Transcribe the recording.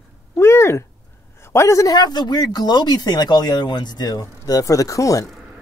Weird. Why doesn't it have the weird globy thing like all the other ones do for the coolant?